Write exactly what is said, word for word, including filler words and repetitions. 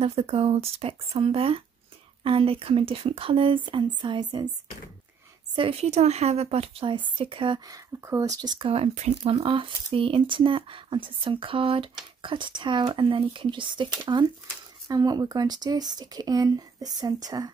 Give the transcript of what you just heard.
Love the gold specks on there, and they come in different colours and sizes. So if you don't have a butterfly sticker, of course, just go and print one off the internet onto some card, cut it out, and then you can just stick it on. And what we're going to do is stick it in the center.